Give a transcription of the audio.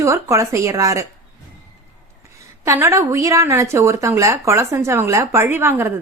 கொலை செய்யறாரு. தன்னோட உயிரா நினைச்ச ஒருத்தவங்களை கொலை செஞ்சவங்களை பழி வாங்குறது.